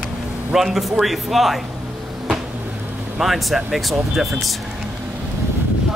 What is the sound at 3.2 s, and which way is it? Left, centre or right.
A man's voice, centre.